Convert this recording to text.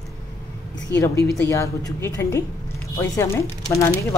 इसकी रबड़ी भी तैयार हो चुकी है ठंडी, और इसे हमें बनाने के बाद।